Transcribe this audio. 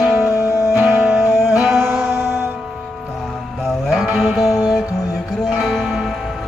Там далеко-далеко Ukraine.